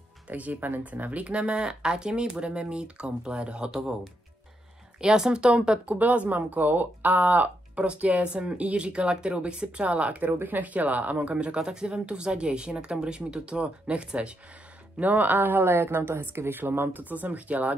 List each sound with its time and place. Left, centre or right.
0.3 s speech: right
1.2 s speech: right
5.0 s speech: centre
5.9 s speech: right
9.8 s speech: right
11.3 s speech: right
15.0 s speech: right
15.6 s speech: right
16.9 s speech: right